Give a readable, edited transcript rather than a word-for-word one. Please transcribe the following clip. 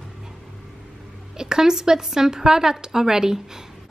It comes with some product already.